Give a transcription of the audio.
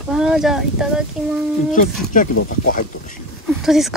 わあ、じゃあいただきます。一応ちっちゃいけどタコ入っとるし。本当ですか。